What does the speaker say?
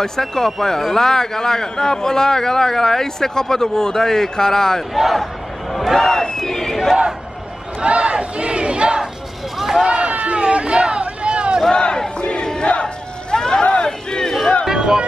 Isso é Copa aí, ó. Larga, larga. Não, pô, larga, larga, larga. Isso é Copa do Mundo aí, caralho. Copa.